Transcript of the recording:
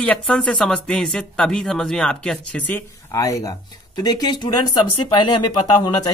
Reaction से समझते हैं इसे, तभी समझ में आपके अच्छे से आएगा। तो देखिए स्टूडेंट, सबसे पहले हमें पता होना चाहिए।